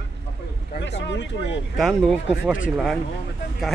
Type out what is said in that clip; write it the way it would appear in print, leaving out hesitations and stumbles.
O carro tá muito novo. Tá novo com Fortiline.